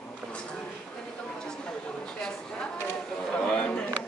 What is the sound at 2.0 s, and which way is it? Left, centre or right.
Speech, centre.